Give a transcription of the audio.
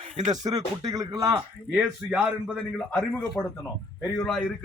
இந்த சிறு குட்டிகளுக்கெல்லாம் இயேசு யார் என்பதை நீங்கள் அறிமுகப்படுத்தணும். பெரியவர்களா இருக்க.